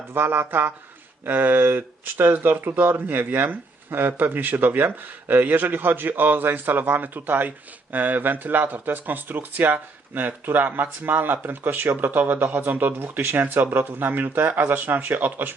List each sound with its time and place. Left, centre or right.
0.1 s speech: right